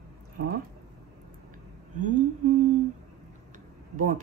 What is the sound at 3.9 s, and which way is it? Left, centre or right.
Speech, right.